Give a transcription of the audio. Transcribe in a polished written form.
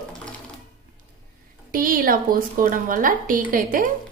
tea ఇలా పోసుకోవడం వల్ల టీకి అయితే